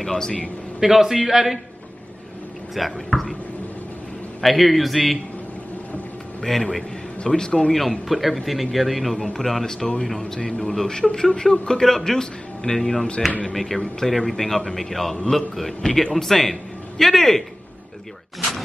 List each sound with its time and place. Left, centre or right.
0.0 s speech: centre
0.7 s a man's voice: centre
2.7 s a man's voice: centre
4.4 s a man's voice: centre
6.4 s speech: centre
7.7 s a man's voice: centre
9.1 s a man's voice: centre